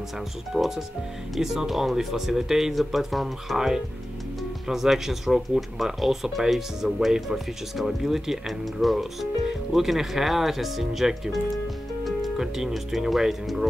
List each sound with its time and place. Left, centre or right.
0.5 s speech: centre